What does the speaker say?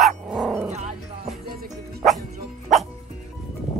Ja, die war sehr, sehr glücklich mit ihrem Job.